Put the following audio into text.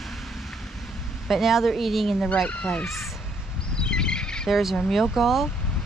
But now they're eating in the right place. There's our mule gull.